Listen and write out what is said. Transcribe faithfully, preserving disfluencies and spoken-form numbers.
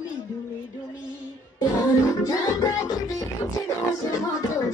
Dumi dumi. Chana kibiriti niwashe moto.